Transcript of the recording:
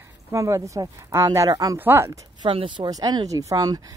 Come on, this way. That are unplugged from the source energy, from